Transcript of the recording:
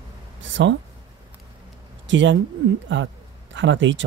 그래서 기장 하나 더 있죠.